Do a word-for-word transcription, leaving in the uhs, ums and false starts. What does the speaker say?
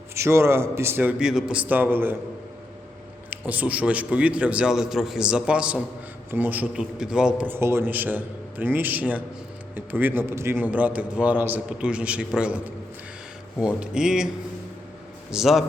Вчора після обіду поставили осушувач повітря, взяли трохи з запасом, тому що тут підвал, прохолодніше приміщення. Відповідно, потрібно брати в два рази потужніший прилад. От. І за